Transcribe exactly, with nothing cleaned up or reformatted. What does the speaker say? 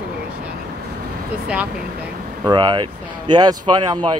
It's a staffing thing. Right. So. Yeah, it's funny. I'm like.